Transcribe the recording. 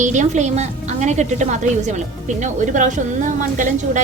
Medium flame അങ്ങനെയൊക്കെ ഇട്ടിട്ട് മാത്രമേ യൂസ് ചെയ്യാൻ പറ്റുള്ളൂ. പിന്നെ ഒരു പ്രാവശ്യം ഒന്ന് മൺകലം ചൂടായി.